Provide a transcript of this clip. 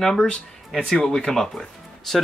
Numbers and see what we come up with. So